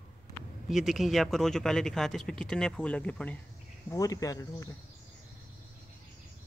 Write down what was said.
ये देखें, ये आपको रोज़ जो पहले दिखाया था, इस पर कितने फूल लगे पड़े हैं, बहुत ही प्यारे रोज़ है।